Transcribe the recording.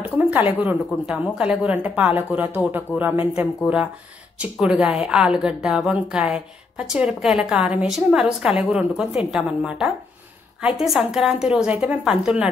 మేము కలగూర వండుకుంటాము. కలగూర అంటే పాలకూర, తోటకూర, మెంతెం కూర, చిక్కుడుగాయ, ఆలుగడ్డ, వంకాయ, పచ్చిమిరపకాయల కారం వేసి మేము ఆ రోజు కలగూర వండుకొని తింటామన్నమాట. అయితే సంక్రాంతి రోజు అయితే మేము పంతులు.